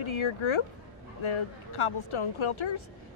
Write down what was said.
To your group, the Cobblestone Quilters.